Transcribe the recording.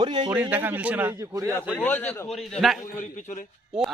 খড়ির দেখা মিলছে না। না। পিছনে।